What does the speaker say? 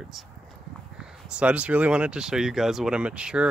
So I just really wanted to show you guys what a mature